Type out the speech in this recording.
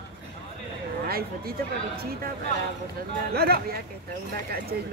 Ay, fotito para Michita, para mostrarle a la novia que está en una cancha.